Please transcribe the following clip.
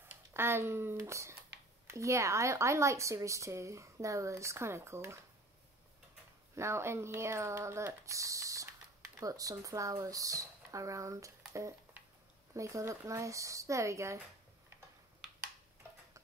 And yeah, I like Series 2. That was kind of cool. Now in here, let's put some flowers around it. Make it look nice. There we go.